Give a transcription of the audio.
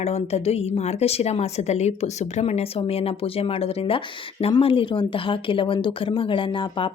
ಮಾಡುವಂಥದ್ದು. ಈ ಮಾರ್ಗಶಿರ ಮಾಸದಲ್ಲಿ ಸುಬ್ರಹ್ಮಣ್ಯ ಸ್ವಾಮಿಯನ್ನು ಪೂಜೆ ಮಾಡೋದ್ರಿಂದ ನಮ್ಮಲ್ಲಿರುವಂತಹ ಕೆಲವೊಂದು ಕರ್ಮಗಳನ್ನು, ಪಾಪ.